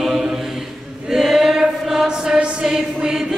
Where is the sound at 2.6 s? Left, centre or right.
Centre.